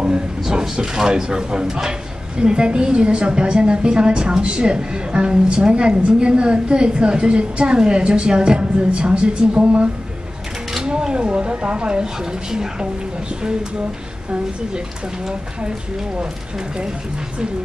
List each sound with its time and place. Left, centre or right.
0.0 s speech: centre